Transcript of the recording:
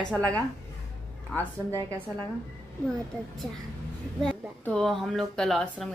कैसा लगा आश्रम जाए, कैसा लगा? बहुत अच्छा। तो हम लोग कल आश्रम।